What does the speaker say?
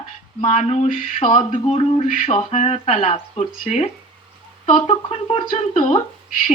মানুষ সদ্গুরুর সহায়তা লাভ করছে, ততক্ষণ পর্যন্ত সে।